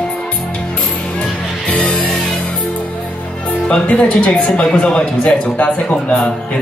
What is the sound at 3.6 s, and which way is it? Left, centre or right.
Speech, centre.